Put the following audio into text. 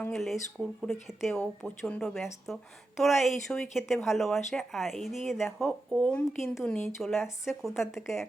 সঙ্গে লেস কুরকুরে খেতে ও প্রচণ্ড ব্যস্ত। তোরা এইসবই খেতে ভালোবাসে। আর এইদিকে দেখো ওম কিন্তু নিয়ে চলে আসছে কোথা থেকে।